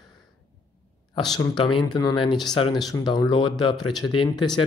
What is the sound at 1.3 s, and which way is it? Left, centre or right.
Speech, centre.